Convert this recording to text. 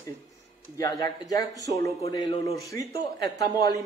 Ya solo con el olorcito estamos alimentando.